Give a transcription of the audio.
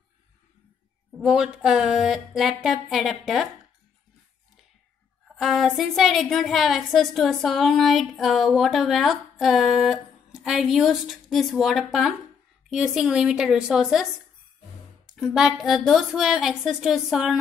volt laptop adapter. Since I did not have access to a solenoid water valve, I've used this water pump using limited resources. But those who have access to a solenoid